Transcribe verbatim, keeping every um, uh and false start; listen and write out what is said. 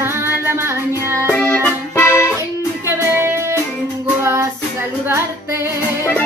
La mañana en que vengo a saludarte.